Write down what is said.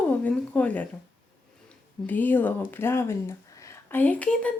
Він кольору? Білого, правильно. А який на